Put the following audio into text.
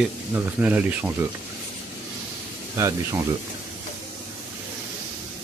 نظفنا لها l'échangeur، هذا l'échangeur.